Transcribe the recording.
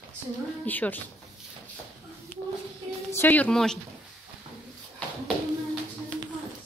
Еще раз. Все, Юр, можно.